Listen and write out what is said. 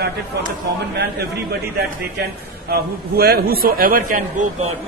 Started for the common man, everybody that they can, whosoever can go to.